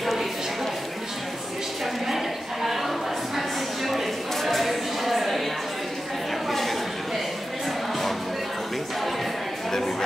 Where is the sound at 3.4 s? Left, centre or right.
Centre.